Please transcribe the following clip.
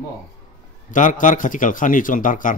Darkar khat i kal kha ni chuan darkar.